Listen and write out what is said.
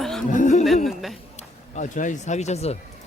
냈는데. 아, 저 아저씨 사기쳤어.